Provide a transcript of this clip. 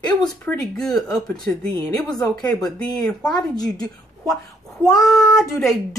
It was pretty good up until then. It was okay, but then why did you do, why do they